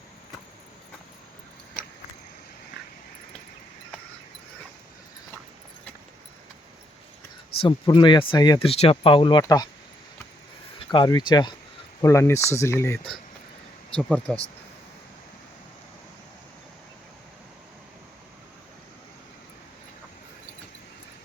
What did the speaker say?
संपूर्ण या सह्याद्रीच्या पाऊलवाटा कारवीच्या फुलांनी सजलेल्या आहेत. जबरदस्त.